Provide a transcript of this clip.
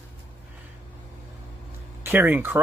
Karrion Kross.